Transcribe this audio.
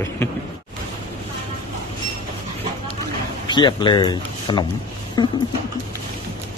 เพียบเลยขนม